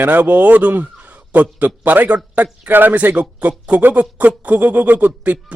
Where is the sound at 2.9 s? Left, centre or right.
Right.